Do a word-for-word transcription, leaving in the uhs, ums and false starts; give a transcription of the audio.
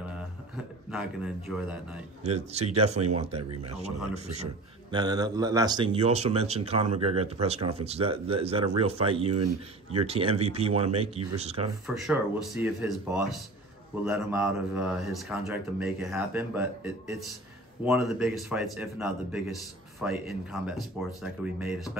Gonna, not gonna enjoy that night. Yeah, so you definitely want that rematch, one hundred percent. For sure. Now, now, now, last thing, you also mentioned Conor McGregor at the press conference. Is that, that is that a real fight you and your team M V P want to make, you versus Conor? For sure. We'll see if his boss will let him out of uh, his contract to make it happen. But it, it's one of the biggest fights, if not the biggest fight in combat sports that could be made, especially.